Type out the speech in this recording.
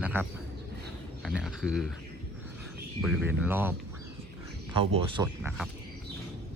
นะครับ อันนี้คือ บริเวณรอบ พระอุโบสถนะครับ